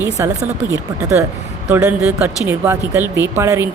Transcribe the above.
சலசலப்பு ஏற்பட்டது. தொடர்ந்து கட்சி நிர்வாகிகள் வேட்பாளரின்